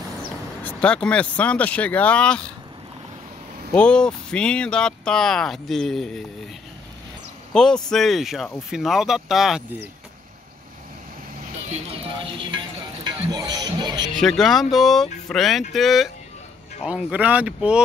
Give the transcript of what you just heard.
Está começando a chegar o fim da tarde, ou seja, o final da tarde. Chegando frente a um grande poço.